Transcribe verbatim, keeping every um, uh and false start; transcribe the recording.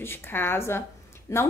De casa. Não.